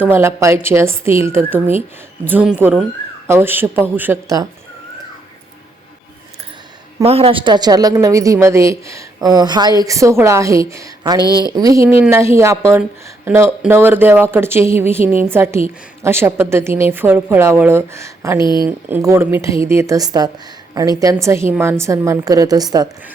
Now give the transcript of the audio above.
तुम्हाला पाहायचे असतील तर तुम्ही झूम करून अवश्य पाहू शकता. महाराष्ट्राच्या लग्नविधीमध्ये हा एक सोहळा आहे आणि विहिणींनाही आपण नवरदेवाकडचेही विहिणींसाठी अशा पद्धतीने फळफळावळं आणि गोड मिठाई देत असतात आणि त्यांचाही मान सन्मान करत असतात.